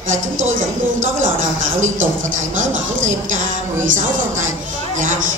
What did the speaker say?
Và chúng tôi vẫn luôn có cái lò đào tạo liên tục, và thầy mới mở thêm K16 phải không thầy? Dạ.